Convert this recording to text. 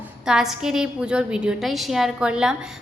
তো আজকের এই পুজোর ভিডিওটাই শেয়ার করলাম।